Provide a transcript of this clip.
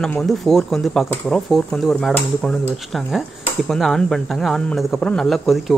நம்ம வந்து ஃபோர்க் வந்து பார்க்க போகிறோம். ஃபோர்க் வந்து ஒரு மேடம் வந்து கொண்டு வந்து வச்சுட்டாங்க. இப்போ வந்து ஆன் பண்ணிட்டாங்க. ஆன் பண்ணதுக்கப்புறம் நல்லா கொதிக்க.